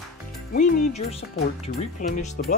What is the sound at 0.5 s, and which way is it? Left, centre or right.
Speech, left.